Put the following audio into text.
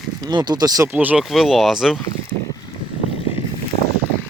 Ну, тут ось плужок вилазив.